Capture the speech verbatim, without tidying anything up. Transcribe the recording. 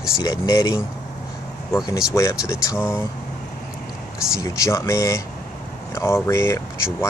You can see that netting working its way up to the tongue. You can see your Jumpman in all red with your white.